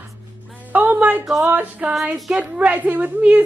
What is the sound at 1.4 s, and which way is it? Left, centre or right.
Music, right.